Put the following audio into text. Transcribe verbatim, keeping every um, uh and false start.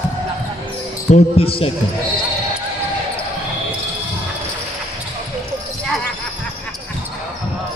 forty seconds.